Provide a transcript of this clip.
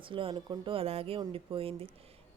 మనసులో అనుకుంటూ అలాగే ఉండిపోయింది.